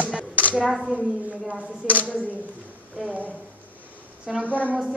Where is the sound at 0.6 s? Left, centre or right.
Centre.